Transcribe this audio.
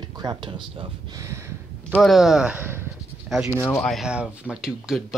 Crap ton of stuff. But, as you know, I have my two good